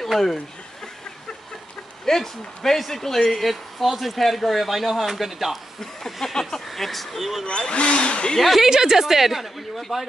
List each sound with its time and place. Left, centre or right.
0.0 s speech: centre
2.0 s speech: centre
5.8 s a sound: centre
6.5 s speech: centre
7.4 s speech: left
8.4 s speech: centre
8.6 s a woman's voice: centre